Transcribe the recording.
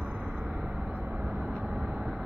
(no speech)